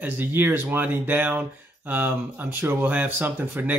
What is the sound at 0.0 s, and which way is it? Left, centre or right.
Speech, right.